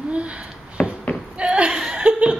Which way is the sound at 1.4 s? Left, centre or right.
Right.